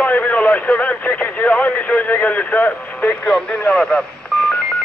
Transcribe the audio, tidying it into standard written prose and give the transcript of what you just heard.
Sahibine ulaştım. Hem çekici, hangisi önce gelirse bekliyorum. Dinliyorum efendim.